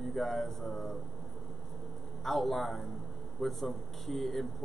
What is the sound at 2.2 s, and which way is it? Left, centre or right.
A man's voice, centre.